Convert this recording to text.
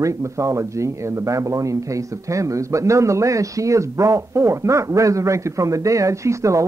Greek mythology and the Babylonian case of Tammuz, but nonetheless she is brought forth, not resurrected from the dead. She's still